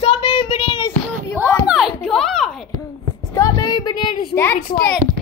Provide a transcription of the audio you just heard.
Strawberry banana smoothie. Oh my god! Strawberry banana smoothie twice.